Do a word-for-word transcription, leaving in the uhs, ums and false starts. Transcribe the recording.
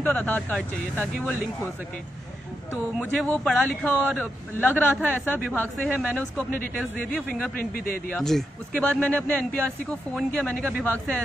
और आधार कार्ड चाहिए ताकि वो लिंक हो सके। तो मुझे वो पढ़ा लिखा और लग रहा था ऐसा विभाग से है, मैंने उसको अपने डिटेल्स दे दिए, फिंगरप्रिंट भी दे दिया। उसके बाद मैंने अपने N P R C को फोन किया, मैंने कहा विभाग से।